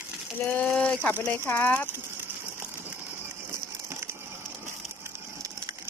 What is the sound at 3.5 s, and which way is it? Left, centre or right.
Crushing, right.